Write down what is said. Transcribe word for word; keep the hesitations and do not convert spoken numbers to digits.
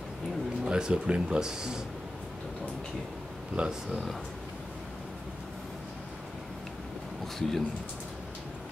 Isoflurane plus plus uh, oxygen.